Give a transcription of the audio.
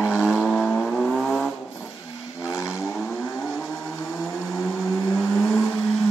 (no speech)